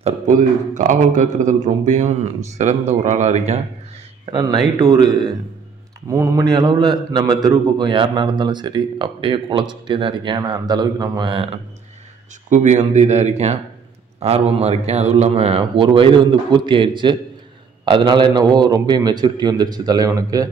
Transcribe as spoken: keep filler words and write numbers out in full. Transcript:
தற்போது காவல் காக்கிறதில் ரொம்பவும் சிறந்த ஒரு ஆளாக இருக்கேன். ஏன்னா நைட்டு ஒரு மூணு மணி அளவில் நம்ம தெரு பக்கம் யாருனா இருந்தாலும் சரி அப்படியே குலைச்சிக்கிட்டே தான் இருக்கேன். ஆனால் அந்த அளவுக்கு நம்ம ஸ்கூபி வந்து இதாக இருக்கேன், ஆர்வமாக இருக்கேன். அதுவும் இல்லாமல் ஒரு வயது வந்து பூர்த்தி ஆயிடுச்சு. அதனால என்னவோ ரொம்ப மெச்சூரிட்டி வந்துடுச்சு தலைவனுக்கு.